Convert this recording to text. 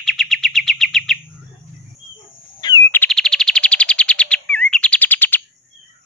(no speech)